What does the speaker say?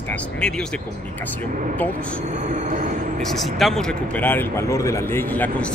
Medios de comunicación, todos necesitamos recuperar el valor de la ley y la Constitución.